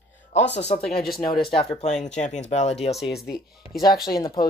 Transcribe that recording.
Also, something I just noticed after playing the Champion's Ballad DLC is he's actually in the pose.